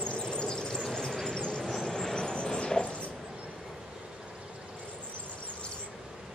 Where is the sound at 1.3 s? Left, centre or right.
Centre.